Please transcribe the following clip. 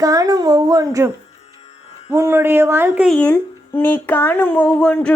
காணும் ஒவ்வொன்றும் உன்னுடைய வாழ்க்கையில் நீ காணும் ஒவ்வொன்றும்.